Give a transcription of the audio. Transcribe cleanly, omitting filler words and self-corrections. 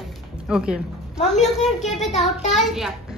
Okay. Mom, you can keep it outside? Yeah.